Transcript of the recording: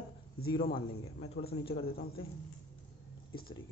0 मान लेंगे। मैं थोड़ा सा नीचे कर देता हूँ इसे इस तरीके।